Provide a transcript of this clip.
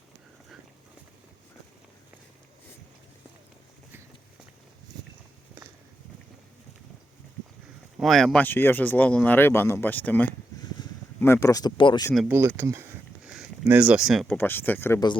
О, я бачу, є вже зловлена риба, ну бачите, ми просто поруч не були, тому не зовсім побачите, як риба зловлена.